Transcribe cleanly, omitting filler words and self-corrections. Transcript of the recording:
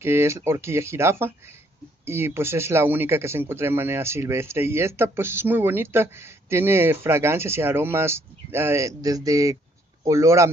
Que es orquídea jirafa, y pues es la única que se encuentra de manera silvestre. Y esta pues es muy bonita, tiene fragancias y aromas desde olor a